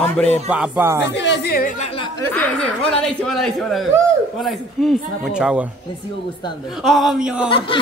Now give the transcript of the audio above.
Hombre, papá. Decí, hola, Daisy, hola, Daisy, hola, hola, Daisy. Mucha agua. Le sigo gustando. Obvio.